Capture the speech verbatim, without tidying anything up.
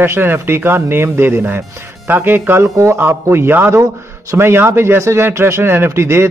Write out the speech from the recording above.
Treasure N F T का name दे देना है ताकि कल को आपको याद हो। सो मैं यहाँ पे जैसे जो है treasure N F T दे।